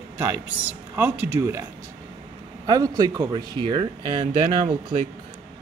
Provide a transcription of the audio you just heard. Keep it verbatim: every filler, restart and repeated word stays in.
Types. How to do that? I will click over here and then I will click.